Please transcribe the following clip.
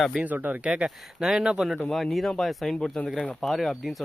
அப்படின்னு சொல்லிட்டு அவர் கேட்க, நான் என்ன பண்ணட்டுமா, நீ தான் சைன் போட்டு தந்துக்கிறாங்க பாரு அப்படின்னு.